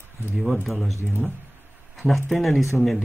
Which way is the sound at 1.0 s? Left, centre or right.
Right.